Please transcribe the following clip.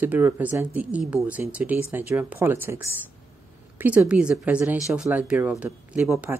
Obi represents the Igbos in today's Nigerian politics. Peter Obi is the presidential flag bearer of the Labour Party.